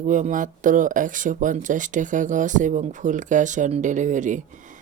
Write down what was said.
মাত্র 150 টাকা গজ এবং full cash on delivery.